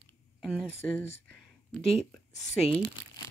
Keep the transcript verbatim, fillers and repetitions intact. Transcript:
And this is Deep Sea.